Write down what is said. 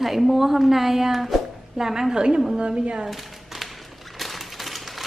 Thị mua hôm nay làm ăn thử nha mọi người. Bây giờ.